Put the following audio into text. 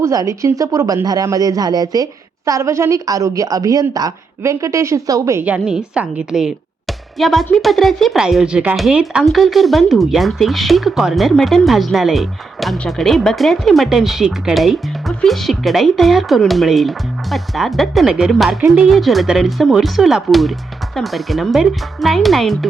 आणि चिंचपूर बंधाऱ्यामध्ये झाल्याचे सार्वजनिक आरोग्य अभियंता व्यंकटेश चौबे यांनी सांगितले. या बातमीपत्राचे प्रायोजक आहेत अंकलकर बंधू यांचे शीख कॉर्नर मटन भाजनालय. आमच्याकडे बकऱ्याचे मटन शीख कढाई व फिश शीख कढाई तयार करून मिळेल. पत्ता: दत्तनगर, मार्कंडेय जलतरण समोर, सोलापूर. संपर्क नंबर 992.